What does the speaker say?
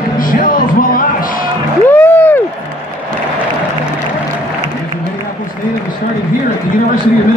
Gilles Meloche. Woo! He's a Minneapolis native who started here at the University of